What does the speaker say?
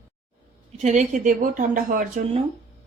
এটা রেখে দেব ঠান্ডা হওয়ার জন্য।